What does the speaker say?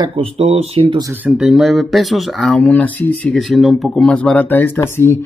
Costó 169 pesos, aún así sigue siendo un poco más barata esta si